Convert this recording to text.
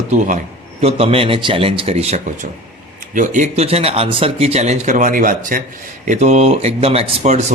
હોય તો તમે એને ચેલેન્જ કરી શકો છો. જો એક તો છે ને answer key challenge કરવાની વાત છે, એ તો એકદમ એક્સપર્ટ્સ.